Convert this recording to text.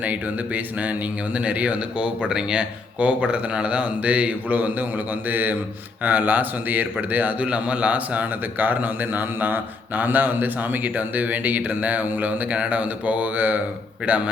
Night வந்து பேசினேன். நீங்கள் வந்து நிறைய வந்து கோவப்படுறீங்க. கோவப்படுறதுனால தான் வந்து இவ்வளோ வந்து உங்களுக்கு வந்து லாஸ் வந்து ஏற்படுது. அதுவும் இல்லாமல் லாஸ் ஆனதுக்கு காரணம் வந்து நான் தான். நான் தான் வந்து சாமிக்கிட்ட வந்து வேண்டிக்கிட்டு இருந்தேன், உங்களை வந்து கனடா வந்து போக விடாமல்.